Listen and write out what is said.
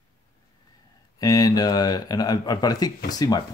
But I think you see my